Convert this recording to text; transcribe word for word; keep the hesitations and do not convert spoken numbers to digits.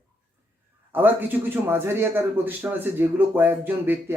আবার কিছু কিছু মাঝারি আকারের প্রতিষ্ঠান আছে যেগুলো কয়েকজন ব্যক্তি।